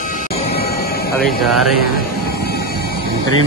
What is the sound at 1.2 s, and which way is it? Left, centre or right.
Speech, centre.